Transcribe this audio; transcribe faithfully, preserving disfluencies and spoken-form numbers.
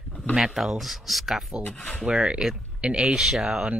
metal scaffold, where it in Asia, on.